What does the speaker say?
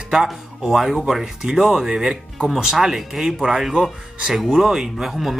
O algo por el estilo, de ver cómo sale, que ir por algo seguro y no es un momento.